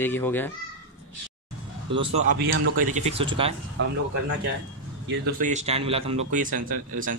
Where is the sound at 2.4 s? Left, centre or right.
Right.